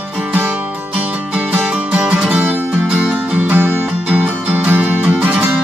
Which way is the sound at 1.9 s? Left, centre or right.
Right.